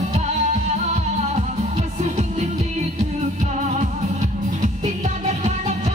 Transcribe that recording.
Ka, masuking lindito ka. Tinaga ka.